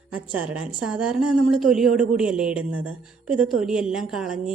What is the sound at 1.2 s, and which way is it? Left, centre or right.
Speech, right.